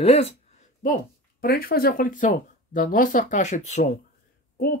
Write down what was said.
Beleza? Bom, para a gente fazer a conexão da nossa caixa de som com o